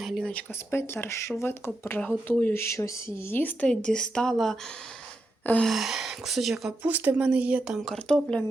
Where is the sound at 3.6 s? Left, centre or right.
Centre.